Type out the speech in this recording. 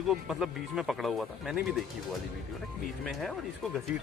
को मतलब बीच में पकड़ा हुआ था, मैंने भी देखी वो वाली वीडियो ना कि बीच में है और इसको घसीट।